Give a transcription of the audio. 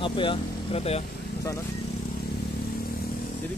Apa ya kereta ya ke sana. Jadi.